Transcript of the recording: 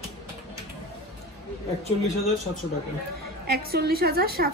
41,700 টাকা। 41,700।